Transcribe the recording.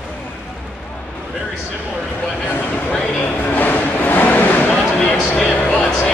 Very similar to what happened to Brady. Not to the extent, but